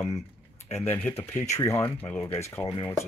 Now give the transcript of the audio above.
And then hit the Patreon. My little guy's calling me, wants